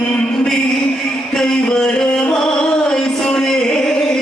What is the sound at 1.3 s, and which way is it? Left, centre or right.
Music, centre.